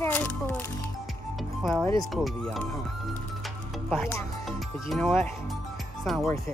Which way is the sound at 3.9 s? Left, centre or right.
Centre.